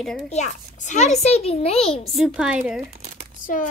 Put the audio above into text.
Yeah. So how to say the names? Dewpider. So.